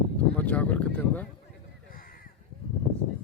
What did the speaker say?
ತುಂಬ ಜಾಗರೂಕತೆಯಿಂದ.